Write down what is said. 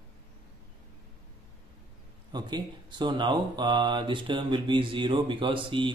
Okay, so now this term will be 0 because c